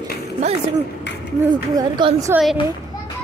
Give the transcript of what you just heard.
Vamos a jugar con Zoe.